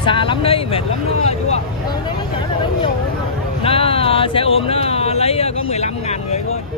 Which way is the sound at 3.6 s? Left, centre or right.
Centre.